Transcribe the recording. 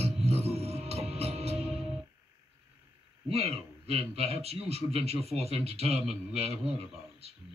Never come back. Well, then perhaps you should venture forth and determine their whereabouts.